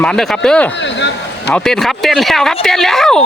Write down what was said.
มันเด้อครับเด้อ เอาเต้นครับเต้นแล้วครับเต้นแล้ว